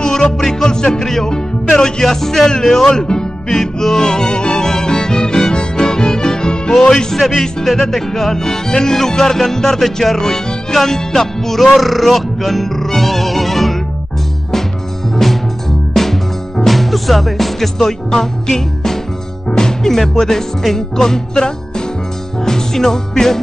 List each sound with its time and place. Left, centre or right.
0.0 s music: centre
3.0 s speech: centre
3.4 s music: centre
10.1 s speech: centre
15.9 s music: centre